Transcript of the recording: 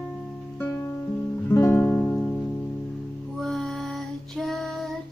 Wajar.